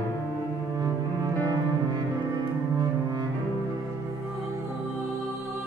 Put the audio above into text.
(no speech)